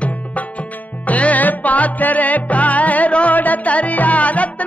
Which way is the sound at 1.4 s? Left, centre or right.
Left.